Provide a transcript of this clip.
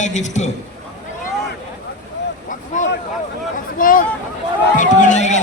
Gift పట్టుకున్నారుగా.